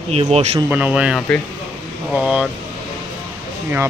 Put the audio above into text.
ये वॉशरूम बना हुआ है यहाँ पे, और यहाँ।